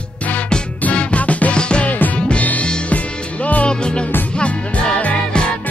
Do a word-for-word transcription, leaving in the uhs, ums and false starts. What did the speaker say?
Have to say, love and happiness.